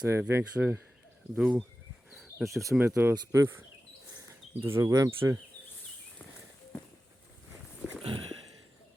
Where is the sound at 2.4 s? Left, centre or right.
Centre.